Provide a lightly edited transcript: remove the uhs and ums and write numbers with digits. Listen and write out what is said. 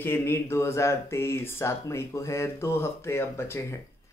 देखिए, नीट 2023 7 मई को है, 2 हफ्ते अब बचे हैं।